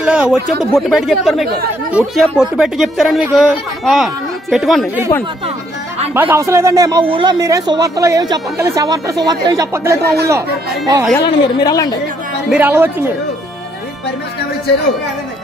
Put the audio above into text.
వచ్చేప్పుడు బొట్టు పెట్టి చెప్తారు మీకు, వచ్చే బొట్టు పెట్టి చెప్తారండి మీకు. పెట్టుకోండి, వెళ్ళిపోండి, మాకు అవసరం లేదండి. మా ఊర్లో మీరే సువార్తలో ఏం చెప్పక్కర్లేదు, సువార్త ఏం చెప్పక్కర్లేదు మా ఊళ్ళో. వెళ్ళండి మీరు వెళ్ళండి, మీరు వెళ్ళవచ్చు. మీరు పర్మిషన్ ఎవరు ఇచ్చారు?